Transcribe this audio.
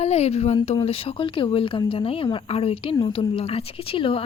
Hello everyone, তোমাদের সকলকে welcome জানাই আমার আরও একটি নতুন ব্লগ। আজকে ছিল